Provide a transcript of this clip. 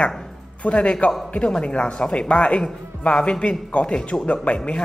Full HD cộng, kích thước màn hình là 6,3 inch và viên pin có thể trụ được 72.